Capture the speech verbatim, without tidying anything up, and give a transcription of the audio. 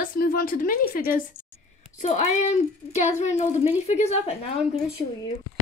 Let's move on to the minifigures. So I am gathering all the minifigures up and now I'm gonna show you.